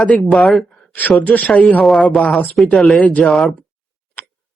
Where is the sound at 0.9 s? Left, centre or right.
Left.